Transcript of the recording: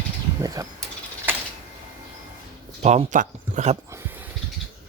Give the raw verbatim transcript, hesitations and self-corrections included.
นะครับ พร้อมฝักนะครับ